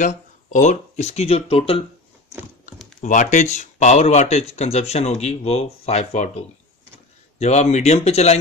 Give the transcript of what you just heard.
और इसकी जो total wattage, power wattage consumption होगी वो 5 वाट होगी। जब आप मीडियम पे चलाएंगे।